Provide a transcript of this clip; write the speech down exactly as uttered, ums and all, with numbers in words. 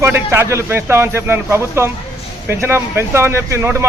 వాటికి ఛార్జీలు పెంచుతామని చెప్పిన ప్రభుత్వం పెంచిన పెంచుతామని చెప్పి నోటి.